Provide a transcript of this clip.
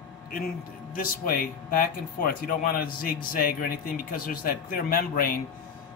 In this way, back and forth. You don't want to zigzag or anything because there's that clear membrane.